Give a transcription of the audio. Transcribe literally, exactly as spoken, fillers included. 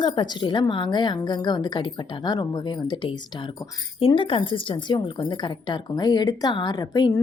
பச்சடியில் மாங்காய் அங்கங்கே வந்து கடிப்பட்டால் தான் ரொம்பவே வந்து டேஸ்ட்டாக இருக்கும். இந்த கன்சிஸ்டன்சி உங்களுக்கு வந்து கரெக்டாக இருக்குங்க. எடுத்து ஆறுறப்ப இன்னும்.